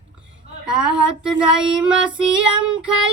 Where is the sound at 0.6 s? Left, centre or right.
Centre.